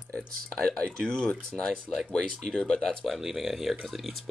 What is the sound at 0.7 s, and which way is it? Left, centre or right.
Speech, left.